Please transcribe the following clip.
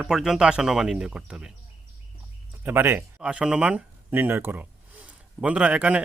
পর্যন্ত আসন্ন মান নির্ণয় করতে হবে। এবারে আসন্ন মান নির্ণয় করো। বন্ধুরা, এখানে।